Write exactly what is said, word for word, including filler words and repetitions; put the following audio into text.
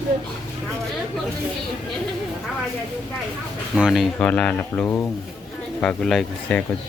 มื้อนี้ขอลาลับลุง ฝากกดไลค์กดแชร์กด